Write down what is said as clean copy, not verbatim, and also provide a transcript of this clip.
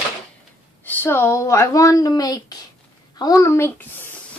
So I want to make.